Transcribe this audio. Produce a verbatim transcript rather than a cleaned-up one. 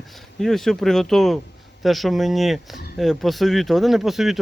І ось я приготував те, що мені е, посовітував. Ну, не посовітував.